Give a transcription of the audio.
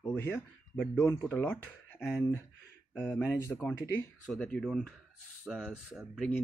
over here, but don't put a lot, and manage the quantity so that you don't bring in.